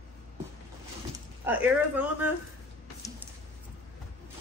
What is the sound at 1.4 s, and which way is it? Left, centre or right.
Speech, centre.